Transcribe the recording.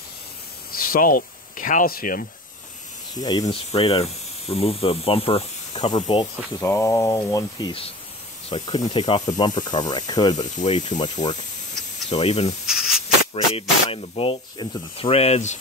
Salt, calcium. See, I even sprayed, I removed the bumper cover bolts. This is all one piece. So I couldn't take off the bumper cover. I could, but it's way too much work. So I even sprayed behind the bolts into the threads.